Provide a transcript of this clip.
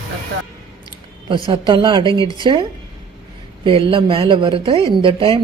இப்போ சத்தம்லாம் அடங்கிடுச்சு. இப்போ எல்லாம் மேலே வருது. இந்த டைம்.